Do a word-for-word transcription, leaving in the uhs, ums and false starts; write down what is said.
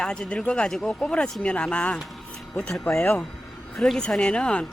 아주 늙어가지고 꼬부라지면 아마 못할 거예요. 그러기 전에는.